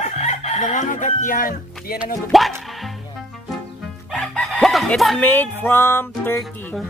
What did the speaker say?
Nangangagat yan. Di yan ano. What? It's made from Turkey.